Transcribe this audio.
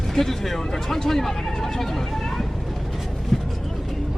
비켜주세요. 그러니까 천천히만 가세요. 천천히만.